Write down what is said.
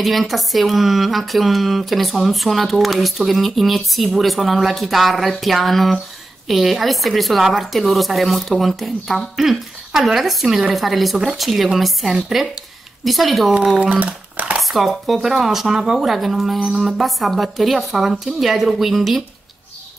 Diventasse anche un, che ne so, un suonatore, visto che i miei zii pure suonano la chitarra, il piano, e avesse preso dalla parte loro sarei molto contenta. Allora, adesso io mi dovrei fare le sopracciglia come sempre. Di solito stoppo, però ho una paura che non mi basta la batteria a fare avanti e indietro, quindi.